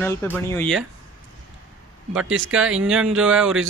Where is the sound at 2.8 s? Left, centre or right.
Centre.